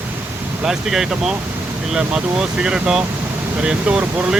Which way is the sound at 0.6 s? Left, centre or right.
Centre.